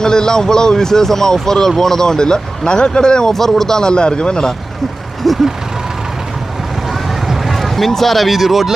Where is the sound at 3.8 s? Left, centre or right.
Left.